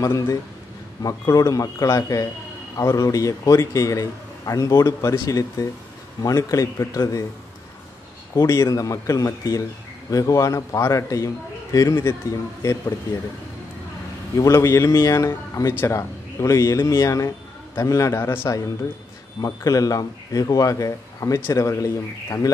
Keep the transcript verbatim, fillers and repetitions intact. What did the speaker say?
அமர்ந்து மக்களோடு மக்களாக அவர்களுடைய கோரிக்கைகளை அன்போடு பரிசீலித்து மனுக்களை பெற்றது கூடியிருந்த மக்கள் மத்தியில் வெகுவான பாராட்டையும் பெருமிதத்தையும் ஏற்படுத்தியது. இவ்வளவு எளிமையான அமைச்சரா, இவ்வளவு எளிமையான தமிழ்நாடு அரசா என்று மக்கள் எல்லாம் வெகுவாக அமைச்சர் அவர்களையும் தமிழ்.